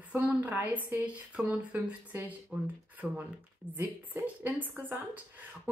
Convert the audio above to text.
35, 55 und 75 insgesamt.